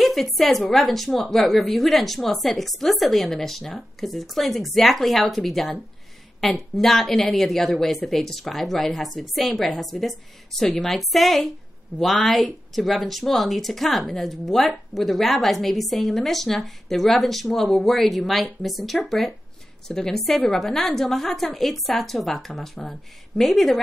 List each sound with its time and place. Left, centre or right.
0.0 s speech: centre